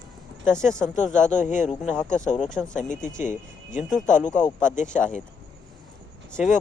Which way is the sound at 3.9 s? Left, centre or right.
Centre.